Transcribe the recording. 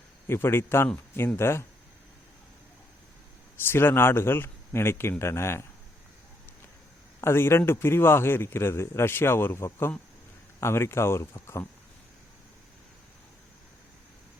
இப்படித்தான் இந்த சில நாடுகள் நினைக்கின்றன. அது இரண்டு பிரிவாக இருக்கிறது. ரஷ்யா ஒரு பக்கம், அமெரிக்கா ஒரு பக்கம்.